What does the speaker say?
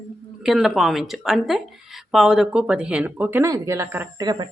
కింద పావు ఇంచు అంటే పావు తక్కువ 15. ఓకేనా? ఇది ఇలా కరెక్ట్గా.